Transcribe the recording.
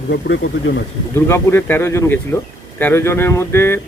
দুর্গাপুরে কতজন আছে? দুর্গাপুরে 13 জন গেছিলো। 13 জনের মধ্যে